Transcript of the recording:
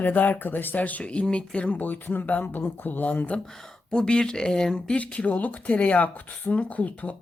Arada arkadaşlar şu ilmeklerin boyutunu ben bunu kullandım. Bu bir kiloluk tereyağı kutusunun kulpu.